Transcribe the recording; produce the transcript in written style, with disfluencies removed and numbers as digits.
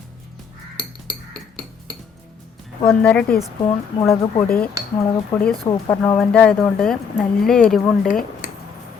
1.5 teaspoon മുളക് പൊടി. മുളക് പൊടി സൂപ്പർ നോവന്റെ ആയതുകൊണ്ട് നല്ല എരിവുണ്ട്.